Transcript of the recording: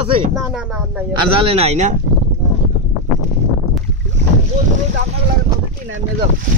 না না না নাই, আর জালে নাই না।